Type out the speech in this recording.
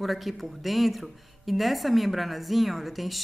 Por aqui por dentro, e nessa membranazinha, olha, tem